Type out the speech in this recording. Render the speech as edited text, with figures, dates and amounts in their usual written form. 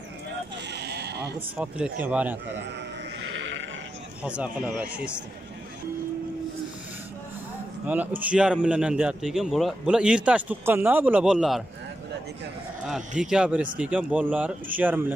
Bu sotilayotgan variantlardan. Toza qilib va чисто. Mana 3,5 milliondan deyapti ekan. Bular ertash tuqqanda bular bolalari. Ha, bular dekabr. Ha, dekabrskiy ekan bolalari 3,5 million.